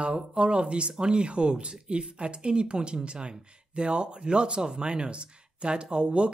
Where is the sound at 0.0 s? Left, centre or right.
Right.